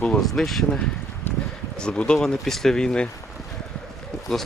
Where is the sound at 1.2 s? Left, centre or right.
Left.